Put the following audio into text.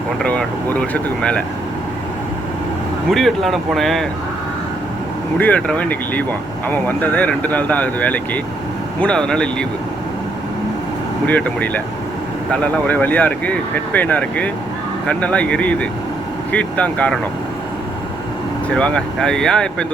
ஒன்றரை ஒரு வருஷத்துக்கு மேலே. முடி வெட்டலான்னு போனேன். முடி வெட்டுறவன் இன்றைக்கி லீவான். அவன் வந்ததே 2 நாள் தான் ஆகுது வேலைக்கு, 3வது நாள் லீவு. முடி வெட்ட முடியல. தலையெல்லாம் ஒரே வலியாக இருக்குது, ஹெட் பெயினாக இருக்குது, கண்ணெல்லாம் எரியுது. ஹீட் தான் காரணம். சரி வாங்க, ஏன் இப்போ இந்த